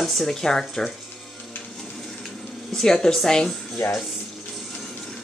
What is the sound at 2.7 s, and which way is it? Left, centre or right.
Speech, centre.